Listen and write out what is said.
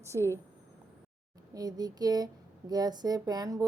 এদিকে গ্যাসে প্যান।